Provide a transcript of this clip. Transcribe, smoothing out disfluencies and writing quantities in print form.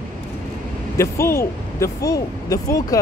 The full cut.